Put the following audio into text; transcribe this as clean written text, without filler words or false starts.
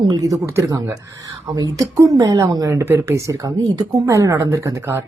உங்களுக்கு இது கொடுத்துருக்காங்க. அவன் இதுக்கும் மேலே அவங்க ரெண்டு பேரும் பேசியிருக்காங்க, இதுக்கும் மேலே நடந்திருக்கு அந்த.